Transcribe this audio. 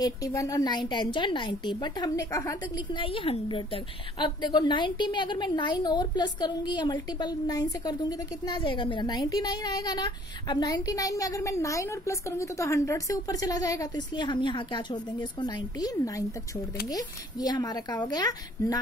81 और 9 10 जा 90। बट हमने कहाँ तक लिखना है ये 100 तक। अब देखो 90 में अगर मैं 9 और प्लस करूंगी या मल्टीपल 9 से कर दूंगी तो कितना आ जाएगा मेरा 99 आएगा ना। अब 99 में अगर मैं 9 और प्लस करूंगी तो 100 से ऊपर चला जाएगा, तो इसलिए हम यहाँ क्या छोड़ देंगे, इसको 99 तक छोड़ देंगे। ये हमारा क्या हो गया?